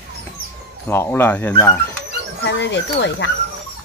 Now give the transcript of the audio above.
老了现在。还得剁一下。